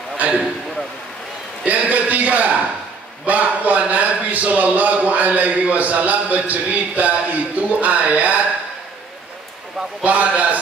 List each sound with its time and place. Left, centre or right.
1.6 s a sound: right
3.3 s speech: right
10.0 s a man's voice: right